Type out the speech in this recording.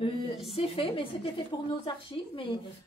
C'est fait, mais c'était fait pour nos archives, mais.